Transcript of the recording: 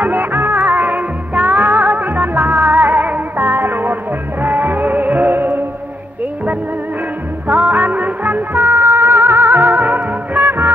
អ្នកឯងចោលទីកន្លែងតែរួមមេត្រីជីវិតក៏អិនក្លិនសា។